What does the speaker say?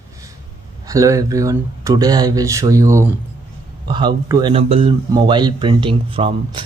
Hello everyone, today I will show you how to enable mobile printing from